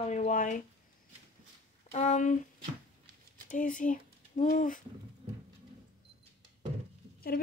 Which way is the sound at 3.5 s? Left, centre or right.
Left.